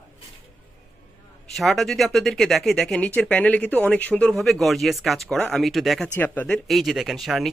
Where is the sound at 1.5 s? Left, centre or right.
Centre.